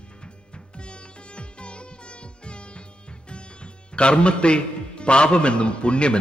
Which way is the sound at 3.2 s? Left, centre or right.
Left.